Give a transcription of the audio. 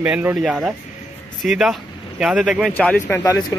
Main road जा रहा है सीधा, यहाँ से तकरीबन 40-45 किलोमीटर।